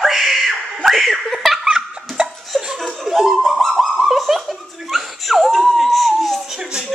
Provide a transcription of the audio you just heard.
It's okay. You scared my